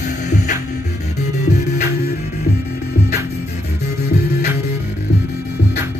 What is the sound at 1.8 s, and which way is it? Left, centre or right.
Music, left.